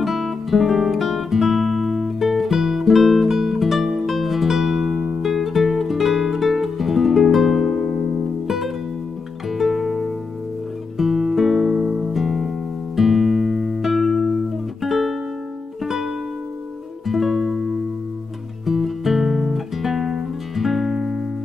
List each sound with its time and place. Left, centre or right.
0.0 s guitar: centre
5.2 s music: centre
11.0 s guitar: centre
12.9 s music: centre
18.7 s guitar: centre